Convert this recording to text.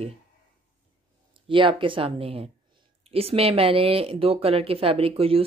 ये आपके सामने है। इसमें मैंने दो कलर के फैब्रिक को यूज़।